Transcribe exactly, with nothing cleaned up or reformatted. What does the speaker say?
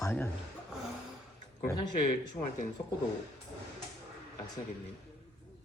아니 아니. 그럼 화장실 시공할 때는 석고도 안 써야겠네요.